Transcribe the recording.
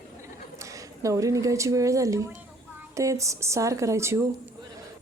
नवरी निघायची वेळ झाली, तेच सार करायची हो.